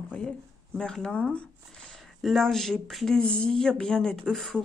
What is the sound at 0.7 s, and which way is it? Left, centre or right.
Speech, centre.